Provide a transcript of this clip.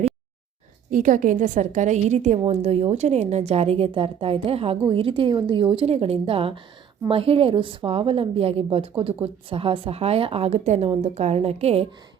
ಈಗ ಕೇಂದ್ರ ಸರ್ಕಾರ ಈ ರೀತಿಯ ಒಂದು ಯೋಜನೆಯನ್ನು ಜಾರಿಗೆ ತರ್ತಾ ಇದೆ. ಹಾಗೂ ಈ ರೀತಿಯ ಒಂದು ಯೋಜನೆಗಳಿಂದ ಮಹಿಳೆಯರು ಸ್ವಾವಲಂಬಿಯಾಗಿ ಬದುಕೋದಕ್ಕೂ ಸಹ ಸಹಾಯ ಆಗುತ್ತೆ ಅನ್ನೋ ಒಂದು ಕಾರಣಕ್ಕೆ.